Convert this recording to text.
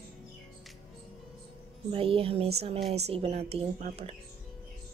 भाई ये हमेशा मैं ऐसे ही बनाती हूँ पापड़।